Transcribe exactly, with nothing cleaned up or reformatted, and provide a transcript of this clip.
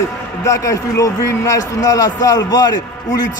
Dacă aș fi lovit, n-aș suna la salvare. Uliții.